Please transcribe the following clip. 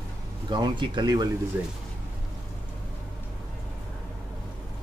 Gown की कली वाली डिज़ाइन।